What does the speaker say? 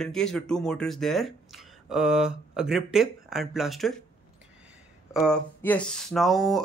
Case with two motors there, a grip tape and plaster. Yes, now.